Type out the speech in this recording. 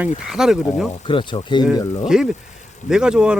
다 다르거든요. 그렇죠. 개인별로. 예, 개인 내가 좋아하는.